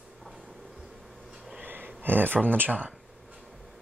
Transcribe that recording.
From the chime.